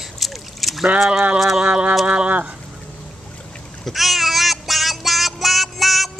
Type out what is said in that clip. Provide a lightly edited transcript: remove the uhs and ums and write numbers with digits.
Blah, blah, blah, blah, blah, blah.